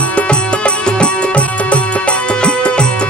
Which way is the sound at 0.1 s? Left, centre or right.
Left.